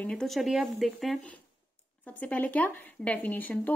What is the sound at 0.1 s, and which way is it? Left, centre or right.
Speech, centre.